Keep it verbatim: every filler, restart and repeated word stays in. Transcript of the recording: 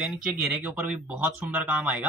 नीचे घेरे के ऊपर भी बहुत सुंदर काम आएगा।